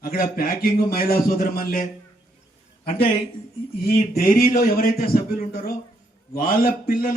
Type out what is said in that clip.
అక్కడ ప్యాకింగ్ మహిళా సోదరమణులే. అంటే ఈ డైరీలో ఎవరైతే సభ్యులు ఉంటారో వాళ్ళ పిల్లలు.